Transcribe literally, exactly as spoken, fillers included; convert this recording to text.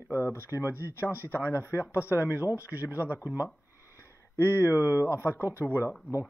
Euh, parce qu'il m'a dit, tiens, si t'as rien à faire, passe à la maison parce que j'ai besoin d'un coup de main. Et euh, en fin de compte, voilà. Donc.